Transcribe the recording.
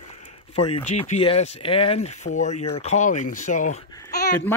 For your GPS and for your calling. So it might.